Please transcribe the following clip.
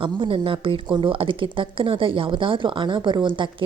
ಅಮ್ಮನನ್ನು ಬೇಡ್ಕೊಂಡು ಅದಕ್ಕೆ ತಕ್ಕನಾದ ಯಾವುದಾದ್ರೂ ಹಣ ಬರುವಂಥ.